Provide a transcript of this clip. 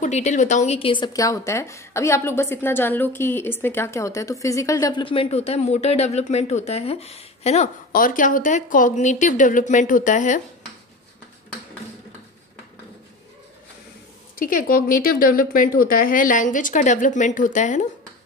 Detail बताऊंगी कि ये सब क्या होता है। अभी आप लोग बस इतना जान लो कि इसमें क्या क्या होता है। तो फिजिकल डेवलपमेंट होता है, मोटर डेवलपमेंट होता है, है ना, और क्या होता है, कॉग्निटिव डेवलपमेंट होता है, ठीक है, कॉग्निटिव डेवलपमेंट होता है, लैंग्वेज का डेवलपमेंट होता है ना।